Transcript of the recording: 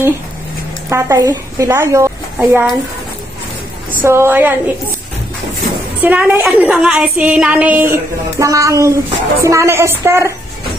Tatay Pilayo. Ayan. So, ayan. Si Nanay, ano na nga eh, si Nanay, na nga ang, si Nanay Esther.